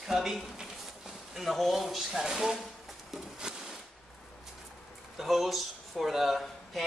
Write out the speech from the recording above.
Cubby in the hole, which is kind of cool. The hose for the pan.